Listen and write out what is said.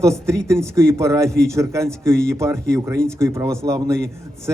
Стрітенської парафії Черкаської єпархії Української православної